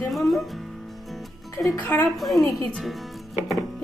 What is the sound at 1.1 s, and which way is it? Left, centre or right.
Music, centre.